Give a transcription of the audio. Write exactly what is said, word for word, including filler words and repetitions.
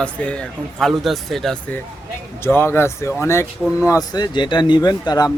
আছে, এরকম ফালুদার সেট আছে, জগ আছে, অনেক পণ্য আছে। যেটা নেবেন তারা।